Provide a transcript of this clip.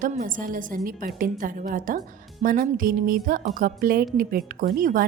మొత్తం మసాలాస్ అన్నీ పట్టిన తర్వాత మనం దీని మీద ఒక ప్లేట్ని పెట్టుకొని 1